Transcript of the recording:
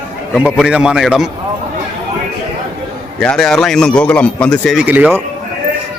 ரொம்ப புனிதமான இடம். யார் யாரெல்லாம் இன்னும் கோகுலம் வந்து சேவிக்கலையோ.